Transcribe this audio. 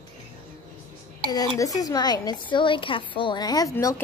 And then this is mine. It's still like half full, and I have milk.